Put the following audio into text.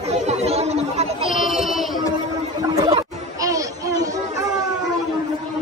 えいえいおー。